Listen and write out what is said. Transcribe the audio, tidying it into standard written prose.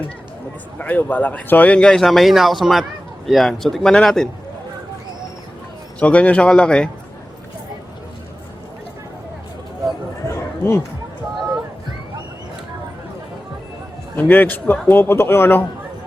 Mag-isip na kayo, bala kayo. So, ayun guys, mahina ako sa math. Yan. So, tikman na natin. So, ganyan siya kalaki. Nag-explode, pumuputok yung ano.